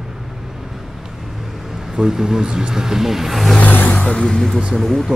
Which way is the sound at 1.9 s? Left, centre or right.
Centre.